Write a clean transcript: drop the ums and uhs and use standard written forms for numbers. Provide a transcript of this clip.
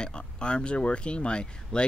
My arms are working, my legs.